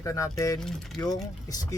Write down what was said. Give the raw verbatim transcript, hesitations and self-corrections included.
Kita natin yung skin.